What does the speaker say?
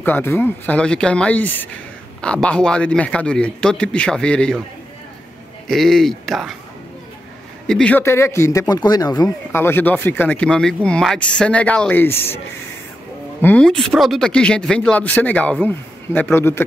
Canto, viu? Essas lojas aqui é mais abarroada de mercadoria. Todo tipo de chaveiro aí, ó. Eita! E bijuteria aqui, não tem ponto de correr não, viu? A loja do africano aqui, meu amigo Mike Senegalês. Muitos produtos aqui, gente, vem de lá do Senegal, viu? Não é produto.